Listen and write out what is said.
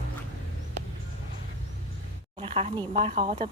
นะคะนี่บ้านเขาก็จะ